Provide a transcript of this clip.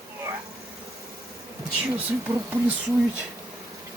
Що собі прополісують?